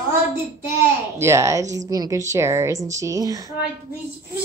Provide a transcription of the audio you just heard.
All the day. Yeah, she's being a good sharer, isn't she?